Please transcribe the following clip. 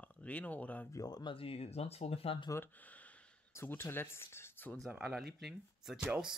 Reno oder wie auch immer sie sonst wo genannt wird. Zu guter Letzt zu unserem aller Liebling. Seid ihr auch